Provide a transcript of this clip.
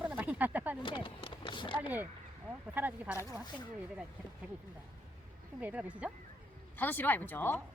코로나 많이 나왔다고 하는데 빨리 곧 사라지기 바라고 학생부 예배가 계속 되고 있습니다. 학생부 예배가 몇 시죠? 5시로 알고 있죠.